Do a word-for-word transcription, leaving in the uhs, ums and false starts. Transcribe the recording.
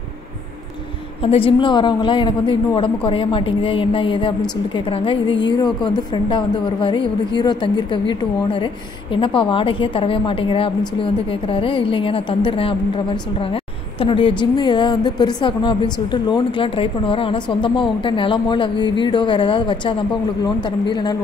அந்த ஜிம்மில் வரவங்களாம் எனக்கு வந்து இன்னும் உடம்பு குறைய மாட்டேங்குதே, என்ன ஏது அப்படின்னு சொல்லிட்டு கேட்குறாங்க. இது ஹீரோவுக்கு வந்து ஃப்ரெண்டாக வந்து வருவார். இவர் ஹீரோ தங்கியிருக்க வீட்டு ஓனர். என்னப்பா வாடகையே தரவே மாட்டேங்கிற அப்படின்னு சொல்லி வந்து கேட்குறாரு. இல்லைங்க நான் தந்துடுறேன் அப்படின்ற மாதிரி சொல்கிறாங்க. தன்னுடைய ஜிம்மு ஏதாவது வந்து பெருசாக்கணும் அப்படின்னு சொல்லிட்டு லோனுக்கெலாம் ட்ரை பண்ணுவார். ஆனால் சொந்தமாக உங்கள்கிட்ட நிலமோ இல்லை வீடோ வேறு ஏதாவது வச்சாதான்ப்பா உங்களுக்கு லோன் தர முடியும், இல்லைன்னா.